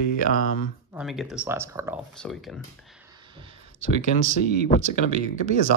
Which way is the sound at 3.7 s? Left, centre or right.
Right.